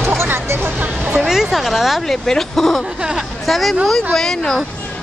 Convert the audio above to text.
Se ve desagradable, pero sabe muy bueno.